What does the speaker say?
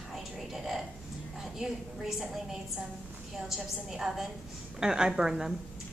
Hydrated it. You recently made some kale chips in the oven. I burned them.